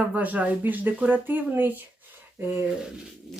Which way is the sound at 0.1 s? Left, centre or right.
Centre.